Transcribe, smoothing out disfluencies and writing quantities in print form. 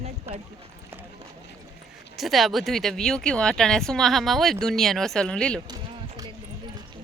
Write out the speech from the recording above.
છતાં આ બધું તો વ્યૂ કેવું અટાણે સુમાહામાં હોય દુનિયાનું અસલનું લીલું.